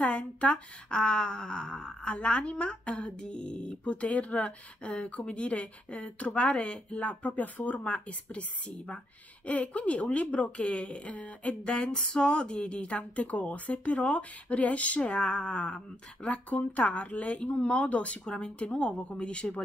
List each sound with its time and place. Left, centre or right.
0.0 s a sound: left
0.9 s speech: left
11.6 s speech: left
18.2 s speech: left